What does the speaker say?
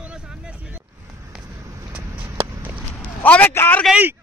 अबे कार गई।